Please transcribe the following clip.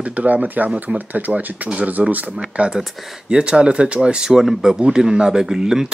የውድድር ዓመት የዓመቱ ምርጥ ተጫዋች እጩ ዝርዝር ውስጥ መካተት የቻለ ተጫዋች ሲሆን በቡድንና በግልም።